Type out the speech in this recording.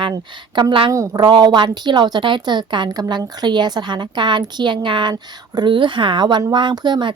นกำลังรอวันที่เราจะได้เจอกันกำลังเคลียร์สถานการณ์เคลียร์งาน หรือหาวันว่างเพื่อมา